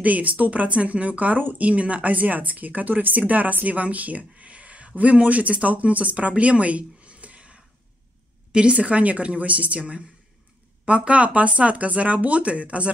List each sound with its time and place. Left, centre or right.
0.0 s speech: right